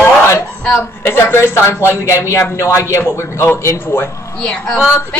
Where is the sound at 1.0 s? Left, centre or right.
Left.